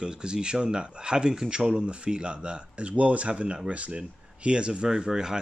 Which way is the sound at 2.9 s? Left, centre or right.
Right.